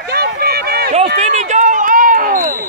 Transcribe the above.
Go, Femi, go! Oh!